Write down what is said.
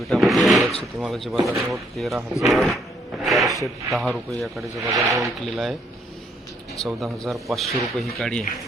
विटामध्ये आयात शेतीमालाचे बाजारभाव 13,410 रुपये या काडीचा बाजारभाव विकलेला आहे. 14,500 रुपये ही काडी आहे.